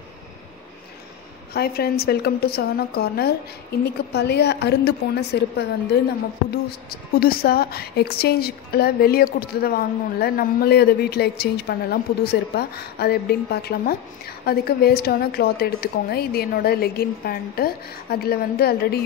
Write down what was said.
Hi friends, welcome to Sahana corner. இன்றைக்கி பழைய அருந்து போன செருப்பை வந்து நம்ம புதுசாக எக்ஸ்சேஞ்சில் வெளியே கொடுத்ததை வாங்கணும்ல, நம்மளே அதை வீட்டில் எக்ஸ்சேஞ்ச் பண்ணலாம் புது செருப்பாக. அது எப்படின்னு பார்க்கலாமா? அதுக்கு வேஸ்ட்டான கிளாத் எடுத்துக்கோங்க. இது என்னோடய லெகின் பேண்ட்டு. அதில் வந்து ஆல்ரெடி